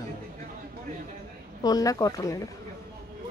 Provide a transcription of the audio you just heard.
ওড়না কটনের।